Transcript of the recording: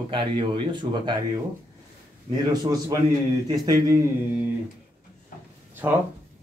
कार्य हो, यो शुभ कार्य हो। मेरो सोच पनि त्यस्तै नै छ।